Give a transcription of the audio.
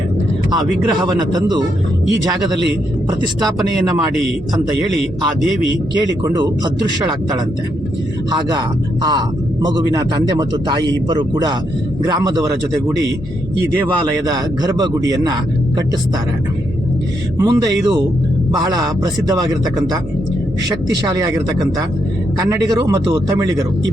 ಆ ವಿಗ್ರಹವನ್ನು ತಂದು ಈ ಜಾಗದಲ್ಲಿ ಪ್ರತಿಷ್ಠಾಪನೆಯನ್ನು ಮಾಡಿ ಅಂತ ಹೇಳಿ ಆ ದೇವಿ ಕೇಳಿಕೊಂಡು ಅದೃಶ್ಯಳಾಗ್ತಾಳಂತೆ. ಆಗ ಆ ಮಗುವಿನ ತಂದೆ ಮತ್ತು ತಾಯಿ ಇಬ್ಬರು ಕೂಡ ಗ್ರಾಮದವರ ಜೊತೆಗೂಡಿ ಈ ದೇವಾಲಯದ ಗರ್ಭಗುಡಿಯನ್ನು ಕಟ್ಟಿಸ್ತಾರೆ. ಮುಂದೆ ಇದು ಬಹಳ ಪ್ರಸಿದ್ಧವಾಗಿರ್ತಕ್ಕಂಥ, ಶಕ್ತಿಶಾಲಿಯಾಗಿರ್ತಕ್ಕಂಥ, ಕನ್ನಡಿಗರು ಮತ್ತು ತಮಿಳಿಗರು.